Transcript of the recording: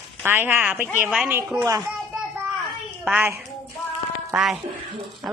ไปค่ะ ไปเก็บไว้ในครัว ไป ไป